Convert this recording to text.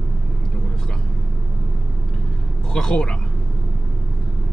どこですか？コカ・コーラ。